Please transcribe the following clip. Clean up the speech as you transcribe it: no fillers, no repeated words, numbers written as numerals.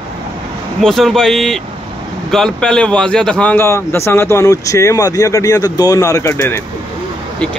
محسن بھائی، گل پہلے واضح دساں گا تہانوں، چھ مادیاں کڈھیاں تے دو نر کڈھے نیں۔ اک۔